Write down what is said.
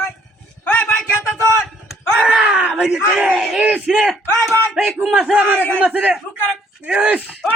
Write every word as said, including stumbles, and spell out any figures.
ওই ভাই, খেলতে তো। আহ, ভাই রে, ইস রে। ওই ভাই। এই কুমাসে আমারে কুমাসে রে। ইস।